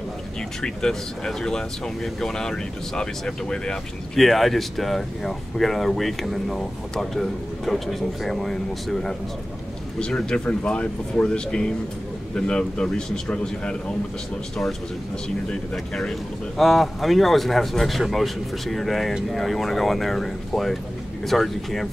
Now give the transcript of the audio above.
Do you treat this as your last home game going out, or do you just obviously have to weigh the options? Yeah, I just, we got another week, and then I'll talk to coaches and family, and we'll see what happens. Was there a different vibe before this game than the recent struggles you've had at home with the slow starts? Was it the senior day? Did that carry it a little bit? I mean, you're always going to have some extra emotion for senior day, and you want to go in there and play as hard as you can.